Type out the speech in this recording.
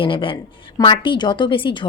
নেবেন। মাটি যত বেশি।